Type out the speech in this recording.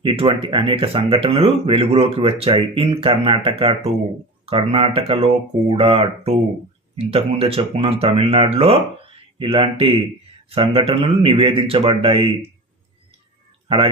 ఇటువంటి అనేక సంఘటనలు వెలుగులోకి వచ్చాయి. ఇన్ కర్ణాటక టూ, కర్ణాటకలో కూడా. టూ, ఇంతకుముందే చెప్పుకున్నాం, తమిళనాడులో ఇలాంటి సంఘటనలు నివేదించబడ్డాయి. అలాగే.